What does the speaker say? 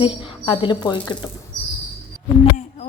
അതിൽ പോയി കിട്ടും. പിന്നെ.